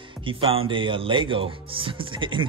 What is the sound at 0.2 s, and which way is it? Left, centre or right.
Speech, centre.